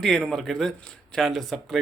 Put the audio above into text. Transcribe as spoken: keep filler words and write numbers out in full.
ചെയ്യാനും മറക്കരുത്. Channel subscribe.